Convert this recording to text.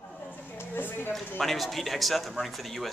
My name is Pete Hegseth. I'm running for the U.S.